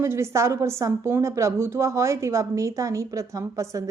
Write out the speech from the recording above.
વિસ્તાર ઉપર સંપૂર્ણ પ્રભુત્વ હોય તેવા નેતાની પ્રથમ પસંદ.